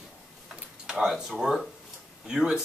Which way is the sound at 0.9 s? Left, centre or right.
Centre.